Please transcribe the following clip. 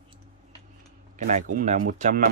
Cái này cũng là 150.